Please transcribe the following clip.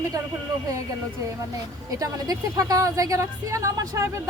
এটার উপর লোভ হয়ে গেল যে মানে এটা মানে দেখতে ফাঁকা জায়গা রাখছি, আর আমার সাহেবের।